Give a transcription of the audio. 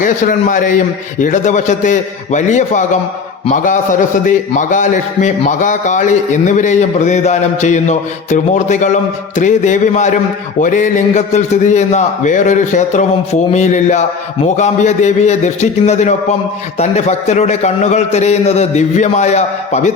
മഹേശ്വരന്മാരെയും ഇടതുവശത്തെ വലിയ ഭാഗം മഹാസരസ്വതി, മഹാലക്ഷ്മി, മഹാകാളി എന്നിവരെയും പ്രതിനിധാനം ചെയ്യുന്നു. ത്രിമൂർത്തികളും ത്രിദേവിമാരും ഒരേ ലിംഗത്തിൽ സ്ഥിതി ചെയ്യുന്ന വേറൊരു ക്ഷേത്രവും ഭൂമിയിലില്ല. മൂകാംബിക ദേവിയെ ദർശിക്കുന്നതിനൊപ്പം തന്റെ ഭക്തരുടെ കണ്ണുകൾ തിരയുന്നത് ദിവ്യമായ